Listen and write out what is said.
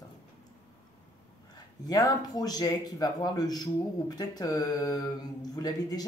Il y a un projet qui va voir le jour, ou peut-être vous l'avez déjà.